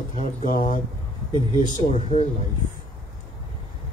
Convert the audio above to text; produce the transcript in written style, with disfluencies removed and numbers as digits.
Have God in his or her life.